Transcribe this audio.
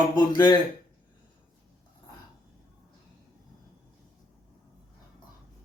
সম্বন্ধে।